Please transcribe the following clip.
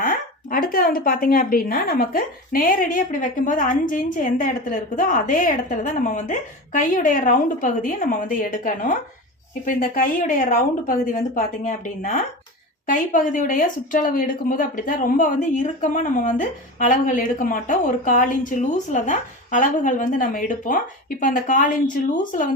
அடுத்து வந்து பார்த்தீங்க அப்படின்னா நமக்கு நேரடியாக இப்படி வைக்கும்போது 5 இன்ச் எந்த இடத்துல இருக்குதோ அதே இடத்துல தான் நம்ம வந்து கையுடைய ரவுண்டு பகுதியும் நம்ம வந்து எடுக்கணும். இப்போ இந்த கையுடைய ரவுண்டு பகுதி வந்து பார்த்தீங்க அப்படின்னா கைப்பகுதியுடைய சுற்றளவு எடுக்கும்போது அப்படித்தான் ரொம்ப வந்து இறுக்கமாக நம்ம வந்து அளவுகள் எடுக்க மாட்டோம். ஒரு 1/4 இன்ச்சு லூஸில் தான் அளவுகள் வந்து நம்ம எடுப்போம். இப்போ அந்த 1/4 இன்ச்சு லூஸில் வந்து